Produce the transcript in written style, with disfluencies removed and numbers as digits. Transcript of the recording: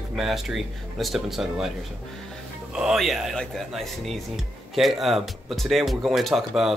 Mastery. I'm gonna step inside the light here. So, oh yeah, I like that. Nice and easy. Okay, but today we're going to talk about